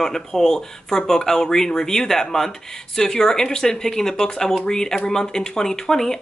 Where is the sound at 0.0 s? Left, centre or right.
Centre.